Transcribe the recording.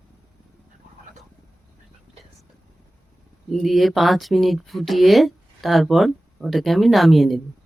দিয়ে 5 মিনিট ফুটিয়ে তারপর ওটাকে আমি নামিয়ে নেব।